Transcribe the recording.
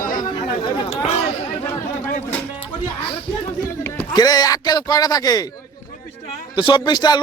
কেরে এক কেজি কয়টা থাকে? তো 24টা।